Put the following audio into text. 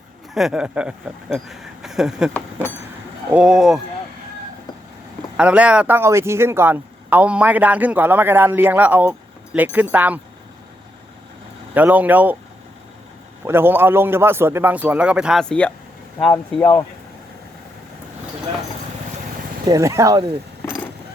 โอ้ อันดับแรกเราต้องเอาเวทีขึ้นก่อน เอาไม้กระดานขึ้นก่อนแล้วไม้กระดานเรียงแล้วเอาเหล็กขึ้นตาม เดี๋ยวลงเดี๋ยวผมเอาลงเฉพาะส่วนเป็นบางส่วนแล้วก็ไปทาสีอะทาสีเอา เสร็จแล้วดิ